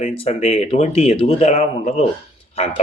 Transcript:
ఎటువంటి ఎదుగుదల ఉండదు. అంత.